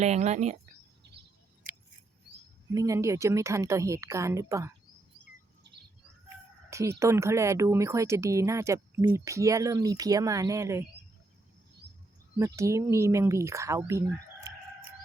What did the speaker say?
รงแล้วเนี่ย ไม่งั้นเดี๋ยวจะไม่ทันต่อเหตุการณ์หรือเปล่า ที่ต้นเขาแลดูไม่ค่อยจะดีน่าจะมีเพี้ยเริ่มมีเพี้ยมาแน่เลย เมื่อกี้มีแมงหวี่ขาวบิน